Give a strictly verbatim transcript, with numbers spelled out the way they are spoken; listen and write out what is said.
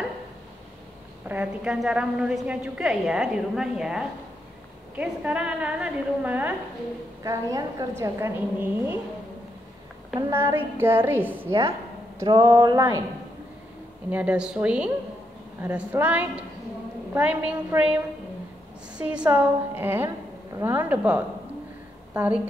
Perhatikan cara menulisnya juga ya di rumah ya. Oke, sekarang anak-anak di rumah kalian kerjakan ini, menarik garis ya, draw line. Ini ada swing, ada slide, climbing frame, seesaw, and roundabout. Tarik.